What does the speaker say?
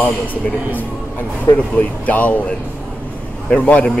Moments. I mean, it was incredibly dull, and it reminded me.